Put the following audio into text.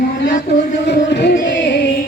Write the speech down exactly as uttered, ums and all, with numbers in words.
దూరుడే.